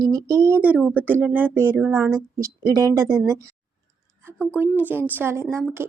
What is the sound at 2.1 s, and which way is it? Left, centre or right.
A woman's voice, right.